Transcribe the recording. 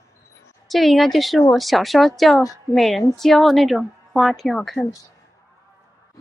这个应该就是我小时候叫美人蕉那种花，挺好看的。